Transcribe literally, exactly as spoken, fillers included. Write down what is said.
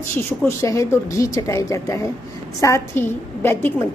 शिशु को शहद और घी चटाया जाता है। साथ ही वैदिक मंत्र।